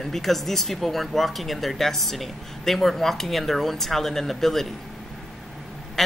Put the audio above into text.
Because these people weren't walking in their destiny. They weren't walking in their own talent and ability.